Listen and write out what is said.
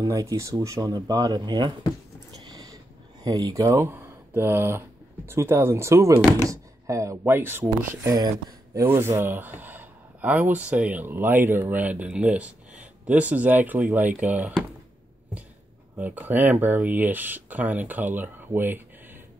Nike swoosh on the bottom here. Here you go. The 2002 release had white swoosh, and it was a, I would say, a lighter red than this. This is actually like a cranberry-ish kind of color way.